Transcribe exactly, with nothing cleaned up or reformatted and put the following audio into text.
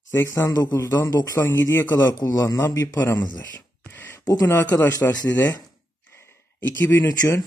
seksen dokuzdan doksan yediye kadar kullanılan bir paramızdır. Bugün arkadaşlar size iki bin üçün